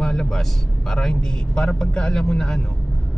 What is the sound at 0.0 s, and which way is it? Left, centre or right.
A man's voice, centre.